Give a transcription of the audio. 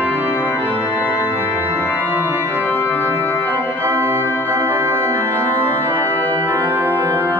(no speech)